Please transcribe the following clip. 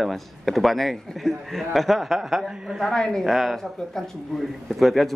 Mas, kedepannya. Ya, rencana ini saya buatkan jumbo ini. Dibuatkan.